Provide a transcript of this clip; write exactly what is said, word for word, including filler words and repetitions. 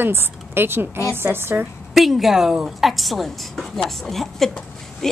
Ancient ancestor. Bingo! Excellent. Yes. It ha- the, the